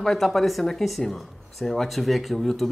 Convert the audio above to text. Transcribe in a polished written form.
Vai estar aparecendo aqui em cima. Eu ativei aqui o YouTube.